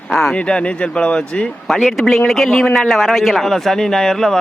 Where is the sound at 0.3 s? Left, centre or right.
Left.